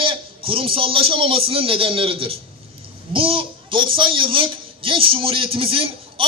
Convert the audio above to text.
Kurumsallaşamamasının nedenleridir. Bu 90 yıllık genç cumhuriyetimizin